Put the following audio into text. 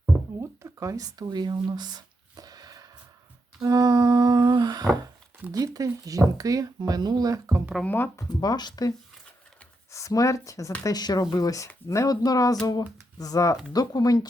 От така історія у нас. Діти, жінки, минуле, компромат, башти, смерть за те, що робилось неодноразово, за документів.